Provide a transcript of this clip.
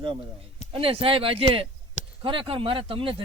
અને સાહેબ, આજે ખરેખર મારે તમને.